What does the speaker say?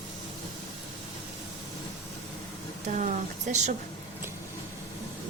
Так, це щоб.